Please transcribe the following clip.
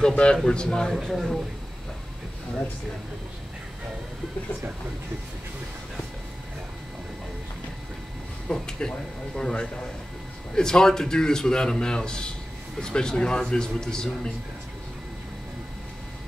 Go backwards now. Oh, that's good. Okay, all right. It's hard to do this without a mouse, especially RViz with the zooming.